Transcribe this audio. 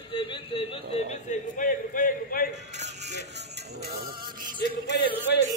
23, 23, 23, 1 रुपये, 1 रुपये, 1 रुपये, 1 रुपये, 1 रुपये.